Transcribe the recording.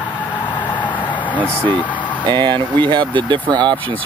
Let's see. And we have the different options.